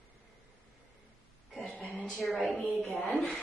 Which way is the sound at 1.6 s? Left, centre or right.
Centre.